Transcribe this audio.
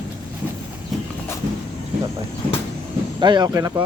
Ay, okay na po.